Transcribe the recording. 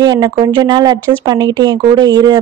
என்னை கொஞ்ச நாள் அட்ஜஸ்ட் பண்ணிக்கிட்டு என் கூட இரு.